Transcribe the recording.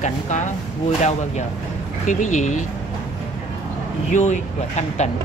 Cảnh có vui đâu bao giờ. Khi quý vị vui và thanh tịnh.